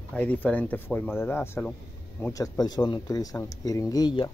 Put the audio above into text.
Hay diferentes formas de dárselo. Muchas personas utilizan jeringuilla.